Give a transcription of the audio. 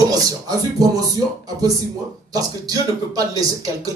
Promotion. Azwi promotion après 6 mois. Parce que Dieu ne peut pas laisser quelqu'un.